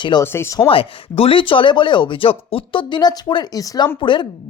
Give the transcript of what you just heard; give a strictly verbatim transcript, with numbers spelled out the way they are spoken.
ছিল, সেই সময় গুলি চলে বলে অভিযোগ। উত্তর দিনাজপুরের ইসলামপুরের।